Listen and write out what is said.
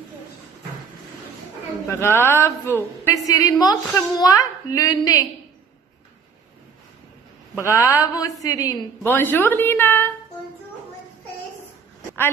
Bravo. Cyrine, montre-moi le nez. Bravo, Cyrine. Bonjour, Lina. Bonjour, maîtresse.